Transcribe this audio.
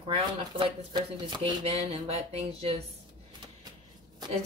Ground. I feel like this person just gave in and let things just, it